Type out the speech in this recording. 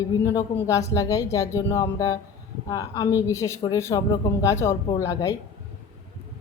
বিভিন্ন রকম গাছ লাগাই, যার জন্য আমি বিশেষ করে সব রকম গাছ অল্প লাগাই।